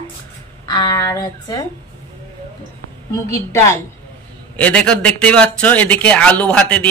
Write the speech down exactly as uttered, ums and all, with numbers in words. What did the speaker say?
আর হচ্ছে মুগের ডাল। এদিকে দেখতেই পাচ্ছ, এদিকে আলু ভাতে দিয়ে।